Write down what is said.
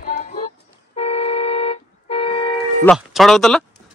ल चढाउ त ल।